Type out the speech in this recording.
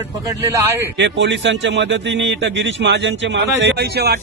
पकडलेला आहे. हे पोलिसांच्या मदतीने इथं गिरीश महाजनचे माणसं पैसे वाट.